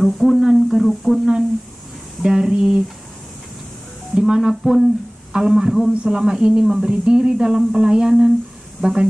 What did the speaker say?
Kerukunan-kerukunan dari dimanapun almarhum selama ini memberi diri dalam pelayanan, bahkan.